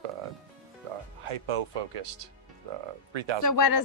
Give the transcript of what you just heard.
Hypo-focused 3,000. So what